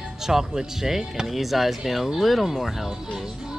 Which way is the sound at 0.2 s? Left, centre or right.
Centre.